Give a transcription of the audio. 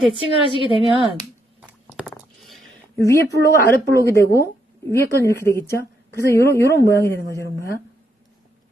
대칭을 하시게 되면 위에 블록은 아래 블록이 되고 위에 건 이렇게 되겠죠. 그래서 요런 모양이 되는 거죠. 요런 모양.